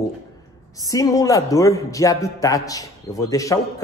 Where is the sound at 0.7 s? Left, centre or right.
Centre.